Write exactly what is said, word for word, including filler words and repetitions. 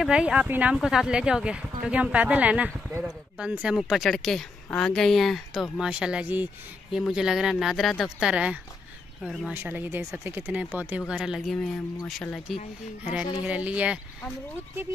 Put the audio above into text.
भाई आप इनाम को साथ ले जाओगे क्योंकि हम पैदल हैं ना। बंद से हम ऊपर चढ़ के आ गए हैं। तो माशाल्लाह जी ये मुझे लग रहा है नादरा दफ्तर है। और माशाल्लाह ये देख सकते हैं कितने पौधे वगैरह लगे हुए हैं माशाल्लाह जी, हरियाली हरियाली है। अमरूद के भी।